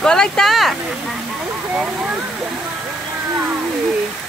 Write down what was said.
Go like that.